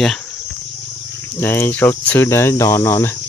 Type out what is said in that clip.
Đấy, rau xứ đấy đỏ nó này.